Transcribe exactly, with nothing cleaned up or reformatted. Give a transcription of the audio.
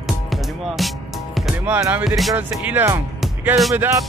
Kalima. Kalima, nami diri karon sa Ilang. Together with the Up.